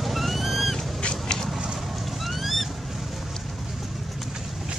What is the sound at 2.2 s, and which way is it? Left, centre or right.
Boat, centre.